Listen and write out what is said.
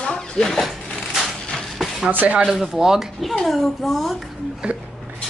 Yeah. Now say hi to the vlog. Hello, vlog.